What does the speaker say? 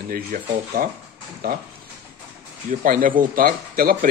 Energia faltar, tá? E o painel voltar tela preta.